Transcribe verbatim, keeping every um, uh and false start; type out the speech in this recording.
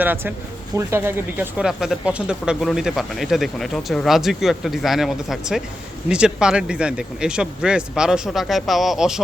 আছেন, ফুল টাকা আগে বিকাশ করে আপনাদের পছন্দের প্রোডাক্টগুলো নিতে পারবেন। এটা দেখুন, এটা হচ্ছে রাজকীয় একটা ডিজাইনের মধ্যে থাকছে। নিচের পাড়ের ডিজাইন দেখুন। এইসব ড্রেস বারোশো টাকায় পাওয়া অসম্ভব।